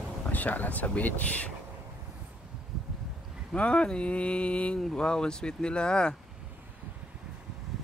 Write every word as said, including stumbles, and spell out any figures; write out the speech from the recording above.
Pasyalan sa beach. Morning! Wow, ang sweet nila.